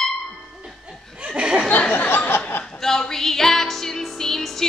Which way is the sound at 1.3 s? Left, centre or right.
Right.